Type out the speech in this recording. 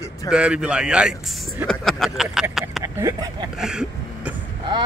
Daddy be like, yikes.